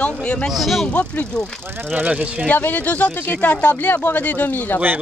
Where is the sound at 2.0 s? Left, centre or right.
Right.